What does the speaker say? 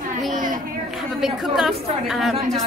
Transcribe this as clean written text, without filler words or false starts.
We have a big cook-off just